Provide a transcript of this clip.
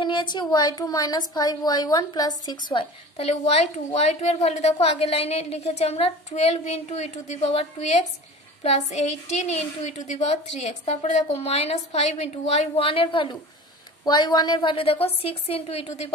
নিয়েছি y two minus five y one plus six y। তাহলে Y two এর value দেখো, আগের লাইনে লিখেছি আমরা 12 into e to the power two x plus 18 into e to the power three x। তারপরে দেখো, minus five into Y ওয়ানের ভ্যালু দেখো, six into e to the